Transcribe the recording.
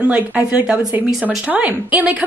And like, I feel like that would save me so much time. And they come